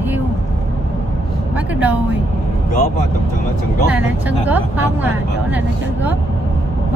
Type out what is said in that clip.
Hill, mấy cái đồi. Golf á, trong sân sân golf. Này là sân golf không à, chỗ này là sân golf.